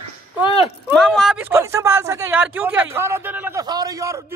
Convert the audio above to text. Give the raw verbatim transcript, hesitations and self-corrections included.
मामू आप इसको नहीं संभाल सके यार, क्यों किया ये? खाना देने लगा सारे यार।